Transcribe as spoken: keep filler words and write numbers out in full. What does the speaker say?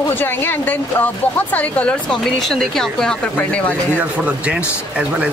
हो जाएंगे। And then बहुत सारे कलर्स कॉम्बिनेशन देखिए आपको यहाँ पर पड़ने वाले हैं। These are for the gents as well as.